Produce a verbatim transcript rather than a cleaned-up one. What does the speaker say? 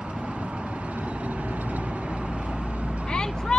And